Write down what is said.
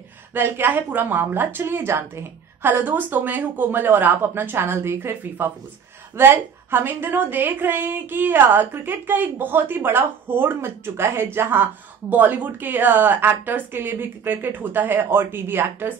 Well, क्या है पूरा मामला, चलिए जानते हैं। हेलो दोस्तों, मैं हूं कोमल और आप अपना चैनल देख रहे हैं फीफा फूज। वेल, हम इन दिनों देख रहे हैं कि क्रिकेट का एक बहुत ही बड़ा होड़ मच चुका है, जहां बॉलीवुड के एक्टर्स के लिए भी क्रिकेट होता है और टीवी एक्टर्स।